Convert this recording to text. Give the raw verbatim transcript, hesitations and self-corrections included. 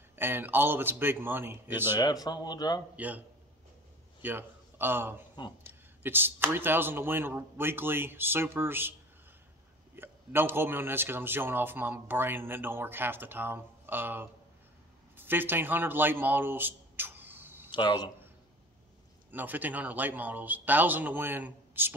And all of it's big money. It's Did they add front wheel drive? Yeah. Yeah. Uh, Hmm. It's three thousand to win weekly supers. Don't quote me on this because I'm just going off my brain and it don't work half the time. Uh, fifteen hundred late models. Thousand. No, fifteen hundred late models. Thousand to win.